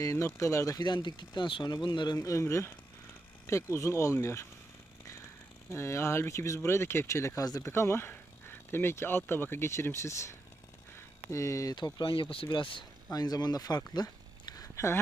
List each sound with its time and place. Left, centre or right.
0.0 s speech: left
0.8 s speech: left
1.7 s speech: left
2.1 s speech: left
5.6 s speech: left
7.7 s speech: left
11.9 s speech: left
13.1 s speech: left